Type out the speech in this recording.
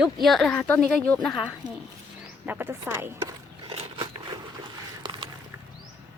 ยุบเยอะเลยค่ะ ต้นนี้ก็ยุบนะคะนี่ เราก็จะใส่